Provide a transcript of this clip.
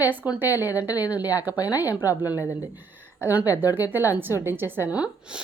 వేసుకుంటే, లేదంటే లేదు, లేకపోయినా ఏం ప్రాబ్లం లేదండి. అదిగోండి పెద్దోడికైతే లంచ్ వడ్డించేసాను.